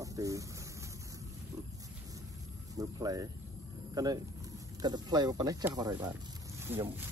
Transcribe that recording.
ទេមើលផ្លែគាត់តែផ្លែប៉ុណ្ណេះចាស់បាត់ហើយបាទខ្ញុំ។